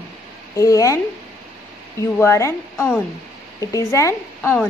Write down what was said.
A N U R N, urn. It is an urn.